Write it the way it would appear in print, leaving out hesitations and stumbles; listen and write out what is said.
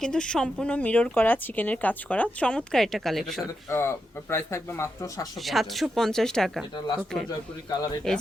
কিন্তু সম্পূর্ণ মিরর করা, চিকেনের কাজ করা, চমৎকার একটা কালেকশন। প্রাইস থাকবে মাত্র 750। 750 টাকা। এটা last Jaipuri colour এটা।